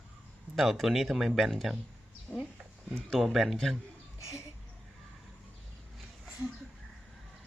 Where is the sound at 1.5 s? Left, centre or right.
Centre.